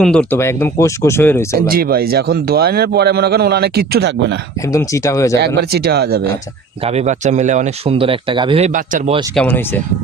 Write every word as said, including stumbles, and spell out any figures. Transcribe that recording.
সুন্দর তো ভাই, একদম কোষ কোষ হয়ে রয়েছে। জি ভাই, যখন দোয়ানোর পরে মনে করেন উলানে কিচ্ছু থাকবে না, একদম চিটা হয়ে যাবে। একবার চিটা হয়ে যাবে। আচ্ছা, গাভী বাচ্চা মিলে অনেক সুন্দর একটা গাভী। ভাই, বাচ্চার বয়স কেমন হয়েছে?